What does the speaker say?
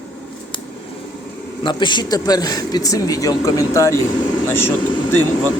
Напишіть тепер під цим відео коментарі насчет диму.